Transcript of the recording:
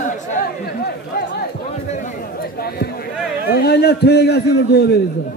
Og'aylar to'y egasiga bir duo beringizlar.